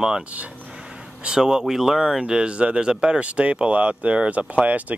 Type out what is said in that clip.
Months. So what we learned is there's a better staple out there. It's a plastic.